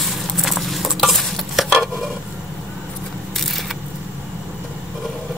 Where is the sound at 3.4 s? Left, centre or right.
Centre.